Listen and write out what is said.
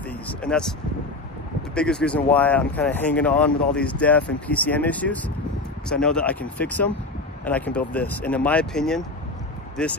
These. And that's the biggest reason why I'm kind of hanging on with all these DEF and PCM issues, because I know that I can fix them and I can build this. And in my opinion, this